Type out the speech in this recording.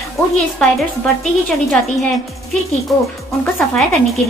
और ये स्पाइडर्स बढ़ती ही चली जाती है। फिर कीको उनको सफाया करने के